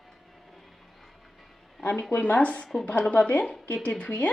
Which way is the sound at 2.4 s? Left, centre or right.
Left.